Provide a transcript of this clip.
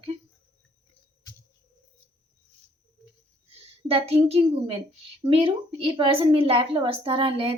Okay. The thinking women. మీరు ఈ person మీ లైఫ్లో వస్తారా లేదా?